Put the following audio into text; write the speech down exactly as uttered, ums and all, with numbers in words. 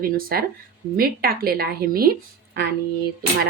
चवीनुसार मीठ टाकलेलं आहे मी. आणि तुम्हाला.